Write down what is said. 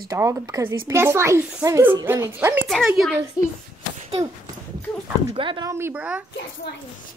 Dog, because these people. That's why he's Let me see. Let me tell you this. He's stupid. Stop grabbing on me, bruh. That's why he's